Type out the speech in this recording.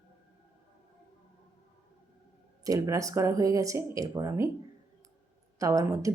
তেল ব্রাশ করা হয়ে গেছে। এরপর আমি তাওয়ার মধ্যে।